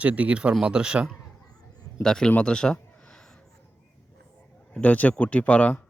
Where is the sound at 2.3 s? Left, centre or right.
Centre.